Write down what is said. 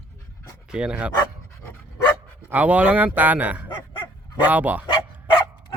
โอเคนะครับ เอาบอแล้วงามตาลน่ะ บ่เอาบ่